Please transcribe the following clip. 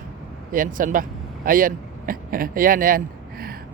Ayan, saan ba? Ayan. Ayan, ayan.